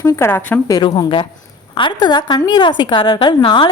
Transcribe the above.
கடாட்சம் பெருகுங்க. அடுத்ததா கன்னிராசிக்காரர்கள் நாளை.